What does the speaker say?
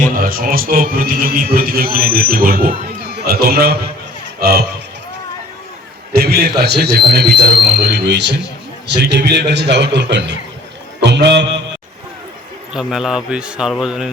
সমস্ত প্রতিযোগী প্রতিযোগিনীদেরকে বলবো, তোমরা টেবিলের কাছে যেখানে বিচারক মণ্ডলী রয়েছেন সেই টেবিলের কাছে যাওয়ার দরকার নেই। তোমরা এটা মেলা অফিস সার্বজনীন।